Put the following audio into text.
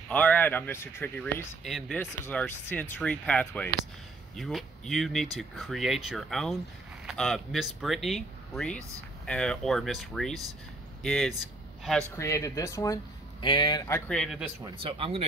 All right, I'm Mr. Trickey Reese, and this is our sensory pathways. You need to create your own. Miss Brittany Reese, or Miss Reese, has created this one, and I created this one. So I'm going to